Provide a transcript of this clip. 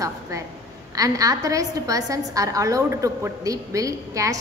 Software. And authorized persons are allowed to put the bill cash.